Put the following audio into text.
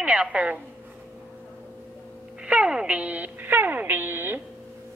Pineapple. 凤梨，凤梨。